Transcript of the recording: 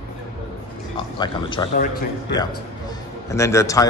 Like on the truck. Directly. Yeah. And then the tire.